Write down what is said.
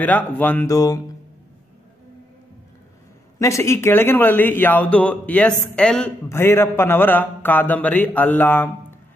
1. Next, ಈ ಕೆಳಗಿನಗಳಲ್ಲಿ ಯಾವುದು SL ಭೈರಪ್ಪನವರ ಕಾದಂಬರಿ ಅಲ್ಲ?